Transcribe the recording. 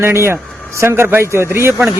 આદરણીય શંકરભાઈ ચૌધરીએ પણ.